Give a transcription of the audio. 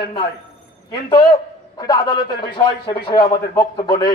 নাই, কিন্তু সেটা আদালতের বিষয়, সে বিষয়ে আমাদের বক্তব্য নেই।